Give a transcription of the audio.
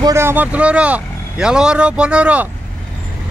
Amartaluru, Yelavarru, Ponnuru.